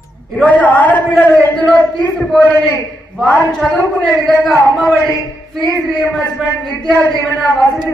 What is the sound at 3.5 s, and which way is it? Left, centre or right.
Speech, centre.